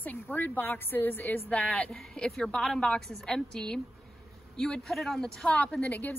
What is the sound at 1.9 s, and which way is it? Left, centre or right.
A woman's voice, centre.